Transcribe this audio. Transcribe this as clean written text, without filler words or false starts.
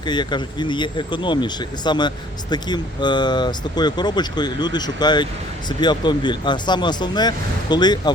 Як кажуть, він є економніший. І саме з такою коробочкою люди шукають собі автомобіль. А саме основне, коли